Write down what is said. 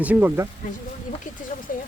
안 신 겁니다. 안 싱거워? 이부키 드셔보세요.